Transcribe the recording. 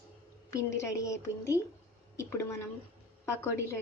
పిండి రెడీ అయిపోయింది. ఇప్పుడు మనం పకోడీలు.